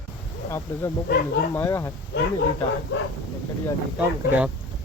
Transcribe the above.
આપણે જો બપોરનું જમવા આવ્યા હતા, જમી લીધા, કરિયાની કામ કર્યા.